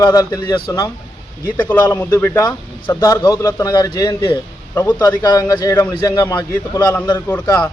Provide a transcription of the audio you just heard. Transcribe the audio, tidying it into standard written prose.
ధన్యవాదాలు తెలియజేస్తున్నాం. గీత కులాల ముద్దుబిడ్డ సర్దార్ గౌతు లచ్చన్న గారి జయంతి ప్రభుత్వ అధికారంగా చేయడం నిజంగా మా గీత కులాలందరికీ కూడా.